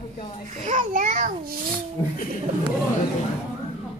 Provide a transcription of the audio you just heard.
Hope y'all like it. Hello.